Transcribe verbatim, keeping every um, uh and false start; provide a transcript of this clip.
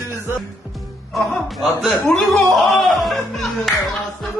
Aha. Attı. Vurdu gol.